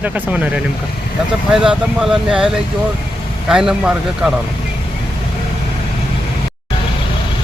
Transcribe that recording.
कसं होणार आहे नेमका? याचा फायदा आता मला न्यायालय किंवा काय ना मार्ग काढावा लागतो.